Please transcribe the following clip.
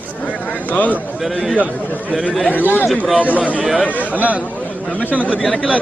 There is a huge problem here.